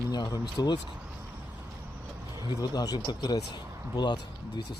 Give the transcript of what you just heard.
Мініагро місто Луцьк. Відвантажив тракторець Булат.